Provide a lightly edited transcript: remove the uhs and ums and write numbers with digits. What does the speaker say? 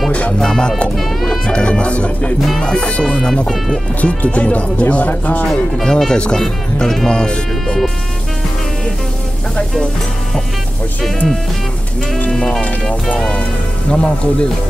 ナマコいただきますよ。うまそうなナマコ。お、ずっと言ってもうた。僕も柔らかいですか。いただきます。美味しいね。うん。まあまあまあ。ナマコで。